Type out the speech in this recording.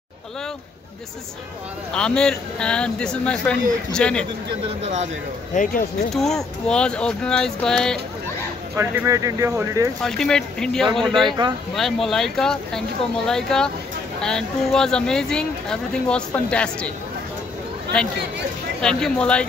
Hello, this is Amir and this is my friend Janet. The tour was organized by Ultimate India Holiday. Ultimate India Holiday by Malaika. Thank you for Malaika. And tour was amazing. Everything was fantastic. Thank you. Thank you, Malaika.